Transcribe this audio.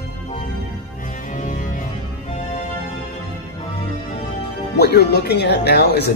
What you're looking at now is a